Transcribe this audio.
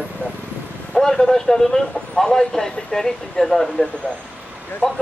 Bu arkadaşlarımız halay çektikleri için cezaevindedirler. Bakın.